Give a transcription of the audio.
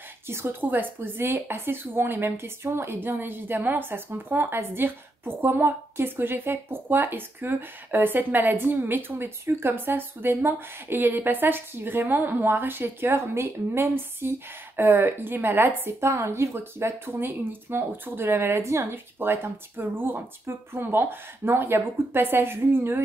Qui se retrouve à se poser assez souvent les mêmes questions et bien évidemment ça se comprend à se dire pourquoi moi? Qu'est-ce que j'ai fait? Pourquoi est-ce que cette maladie m'est tombée dessus comme ça soudainement? Et il y a des passages qui vraiment m'ont arraché le cœur, mais même si il est malade, c'est pas un livre qui va tourner uniquement autour de la maladie, un livre qui pourrait être un petit peu lourd, un petit peu plombant. Non, il y a beaucoup de passages lumineux.